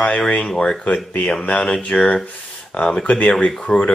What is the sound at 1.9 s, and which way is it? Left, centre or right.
Speech, centre.